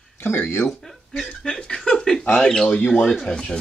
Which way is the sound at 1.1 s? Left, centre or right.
Centre.